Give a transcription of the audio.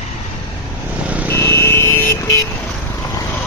(no speech)